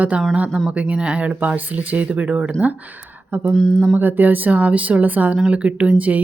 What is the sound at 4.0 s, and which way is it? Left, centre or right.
Speech, right.